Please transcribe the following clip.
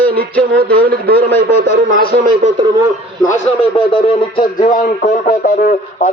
నిత్యము దేవునికి దూరం అయిపోతారు, నాశనం అయిపోతారు, నిత్య జీవాన్ని కోల్పోతారు.